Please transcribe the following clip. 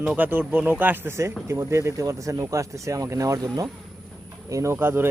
নৌকাতে উঠবো, নৌকা আসতেছে, ইতিমধ্যে দেখতে পারতেছেন নৌকা আসতেছে আমাকে নেওয়ার জন্য। এই নৌকা ধরে।